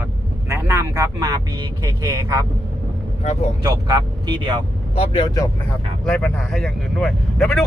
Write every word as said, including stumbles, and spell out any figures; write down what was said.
แนะนำครับมา บี เค เค ครับ ครับผม จบครับที่เดียว รอบเดียวจบนะครับ ครับ ไล่ปัญหาให้อย่างอื่นด้วย เดี๋ยวไปดู